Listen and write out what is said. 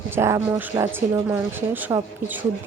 যা মশলা ছিল মাংসের সব কিছু।